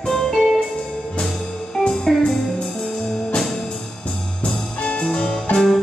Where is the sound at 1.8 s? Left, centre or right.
Left.